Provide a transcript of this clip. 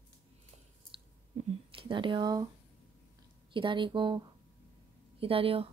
기다려. 기다리고 기다려.